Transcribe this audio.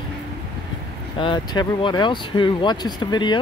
To everyone else who watches the video,